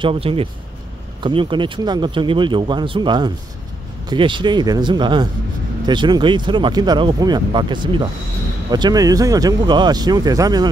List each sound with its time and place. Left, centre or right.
0.0 s speech: right